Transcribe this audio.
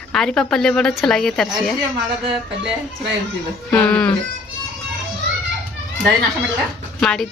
ಆರಿಪ ಪಲ್ಯ ಮಾಡೋ ಚಲೋ ಆಗೈತೆ ಅರ್ಶಿಯ. ಅರ್ಶಿಯ ಮಾಡೋದ ಪಲ್ಯ ಚಲೋ ಇರ್ತಿದೆ. ದಾದಿ ನಾಷ್ಟ ಮಾಡಿದ್ರ? ಮಾಡಿದ್.